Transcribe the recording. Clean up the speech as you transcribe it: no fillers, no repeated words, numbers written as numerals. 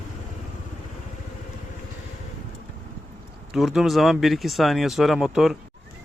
Durduğum zaman 1-2 saniye sonra motor.